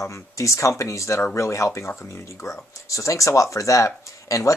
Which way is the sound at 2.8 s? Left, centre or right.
Left.